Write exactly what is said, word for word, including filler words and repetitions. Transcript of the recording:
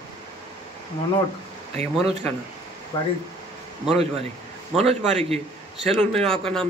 मनोज। ଆଜ୍ଞା, मनोज का नाम? बारिक। मनोज बारिक। मनोज बारिक जी, सैलून में आपका नाम।